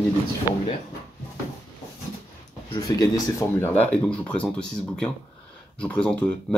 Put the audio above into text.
Des petits formulaires. Je fais gagner ces formulaires-là et donc je vous présente aussi ce bouquin. Je vous présente ma